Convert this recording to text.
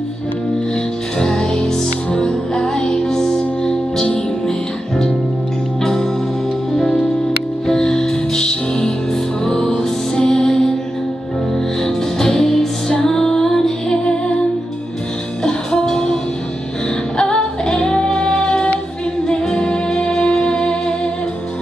Price for life's demand. Shameful sin placed on him, the hope of every man.